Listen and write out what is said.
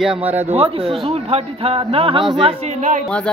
ये हमारा दोस्त बहुत ही फजूल पार्टी था ना, हम वहाँ से ना।